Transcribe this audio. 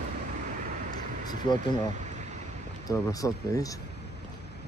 Să fiu atent la traversat pe aici.